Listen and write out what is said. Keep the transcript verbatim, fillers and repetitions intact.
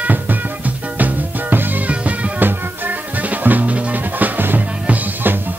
(no speech)